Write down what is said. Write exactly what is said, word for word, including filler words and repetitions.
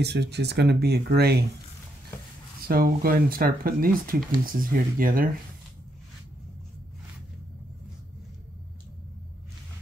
Which is gonna be a gray. So we'll go ahead and start putting these two pieces here together.